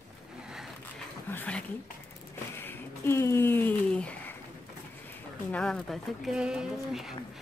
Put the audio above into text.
Vamos por aquí. Y nada, me parece que